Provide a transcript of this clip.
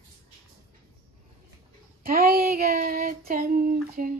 खाएगा चंचू।